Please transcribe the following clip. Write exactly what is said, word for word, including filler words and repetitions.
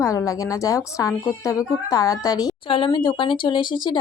ভালো লাগে না। যাই হোক, স্নান করতে হবে খুব তাড়াতাড়ি। চলো, আমি দোকানে চলে এসেছি।